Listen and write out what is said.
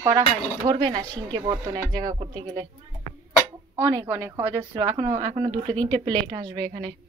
করা হয়নি, ধরবে না সিঙ্কে বর্তন এক জায়গা করতে গেলে। অনেক অনেক অজস্র। এখনো দুটো তিনটে প্লেট আসবে এখানে।